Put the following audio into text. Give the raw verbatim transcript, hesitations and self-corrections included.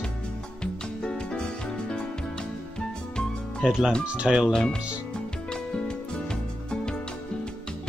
Headlamps, tail lamps.